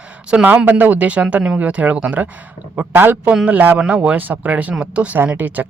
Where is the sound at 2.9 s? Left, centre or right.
Right.